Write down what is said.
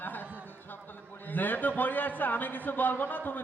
সব তাহলে পড়ে। যেহেতু পড়ে আসছে, আমি কিছু বলবো না, তুমি।